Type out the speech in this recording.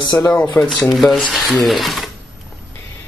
Celle-là, en fait, c'est une base qui est